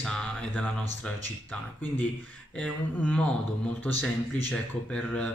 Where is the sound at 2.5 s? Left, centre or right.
Centre.